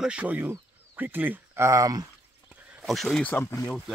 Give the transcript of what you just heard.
To show you quickly. I'll show you something else.